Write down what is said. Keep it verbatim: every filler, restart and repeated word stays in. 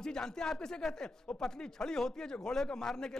जानते हैं आप किसे कहते हैं? वो पतली छड़ी होती है जो घोड़े को मारने के।